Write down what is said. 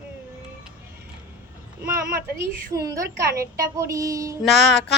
মা, তাহলে সুন্দর কানেরটা পরি। না।